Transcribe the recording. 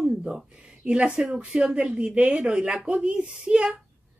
Y la seducción del dinero y la codicia.